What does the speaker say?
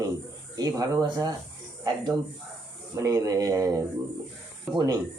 নেই। এই ভালোবাসা একদম মানে নেই।